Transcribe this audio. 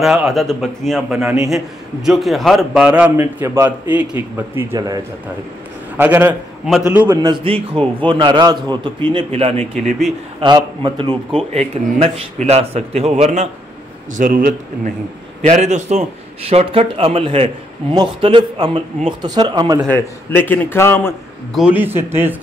अदद बत्तियां बनानी हैं, जो कि हर 12 मिनट के बाद एक एक बत्ती जलाया जाता है। अगर मतलूब नज़दीक हो, वो नाराज़ हो, तो पीने पिलाने के लिए भी आप मतलूब को एक नक्श पिला सकते हो, वरना ज़रूरत नहीं। प्यारे दोस्तों, शॉर्टकट अमल है, मुख्तसर अमल है, लेकिन काम गोली से तेज़।